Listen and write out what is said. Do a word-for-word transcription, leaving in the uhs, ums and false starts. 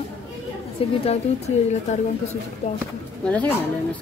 Seguitela tutti e la targo anche su TikTok. Guardate che belle le.